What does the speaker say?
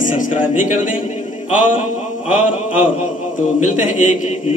Subscribe भी कर दें और तो मिलते हैं एक।